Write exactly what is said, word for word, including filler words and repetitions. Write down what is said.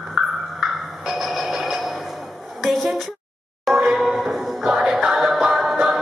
দেখেছ?